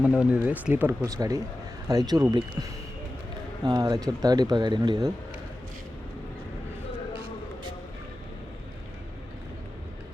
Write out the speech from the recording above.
ಮುಂದೆ ಬಂದಿದೆ sleeper coach ಗಾಡಿ, ರಾಯಚೂರು ಹುಬ್ಳಿ, ರಾಯಚೂರು ಥರ್ಡ್ ಡಿಪೋ ಗಾಡಿ ನೋಡಿ ಇದು.